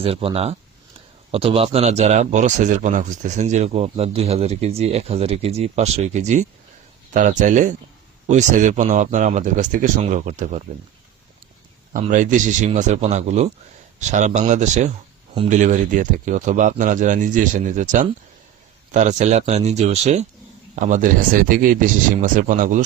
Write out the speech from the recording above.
সাইজের পোনা, অথবা আপনারা যারা বড় সাইজের পোনা খুঁজতেছেন, যেরকম আপনার 2000 KG, 1000 KG, 500 KG, তারা চাইলে ওই সাইজের পোনাও আপনারা আমাদের কাছ থেকে সংগ্রহ করতে পারবেন। আমরা এই দেশি শিং মাছের পোনাগুলো সারা বাংলাদেশে হোম ডেলিভারি দিয়ে থাকি, অথবা আপনারা যারা নিজে এসে নিতে চান তারা চাইলে আপনারা নিজে বসে আমাদের হ্যাচারি থেকে এই দেশি শিং মাছের পোনাগুলো।